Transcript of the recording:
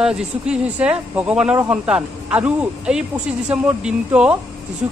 যীশুখ্ৰীষ্ট হৈছে ভগৱানৰ সন্তান আৰু এই 25 ডিচেম্বৰ দিনটো যীশু।